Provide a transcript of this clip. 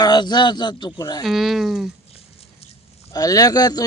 काळजाचा तुकडा आहे. आले का तू?